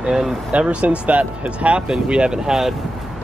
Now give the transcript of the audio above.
And ever since that has happened, we haven't had